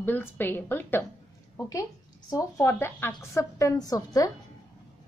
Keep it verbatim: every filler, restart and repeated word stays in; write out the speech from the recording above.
Bills payable term. Okay, so for the acceptance of the